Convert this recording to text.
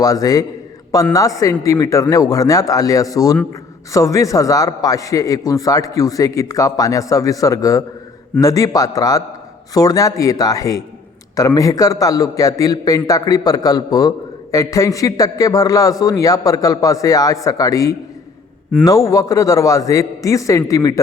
दरवाजे 50 सेंटीमीटरने उघडण्यात आले असून 26,559 क्युसेक इतका पाण्याचा विसर्ग नदीपात्रात सोडण्यात येत आहे. तर मेहकर तालुक्यातील पेनटाकळी प्रकल्प 88% भरला असून या प्रकल्पाचे आज सकाळी 9 वक्र दरवाजे 30 सेंटीमीटर.